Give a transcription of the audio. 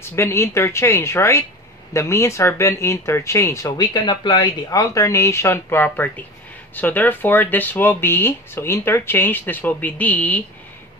It's been interchanged, right? The means are been interchanged. So we can apply the alternation property. So therefore, this will be, so interchange, this will be D.